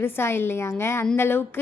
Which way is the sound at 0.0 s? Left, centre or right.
Left.